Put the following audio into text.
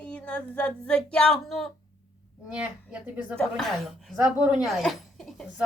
Її назад затягну. Ні, я тобі забороняю. Забороняю.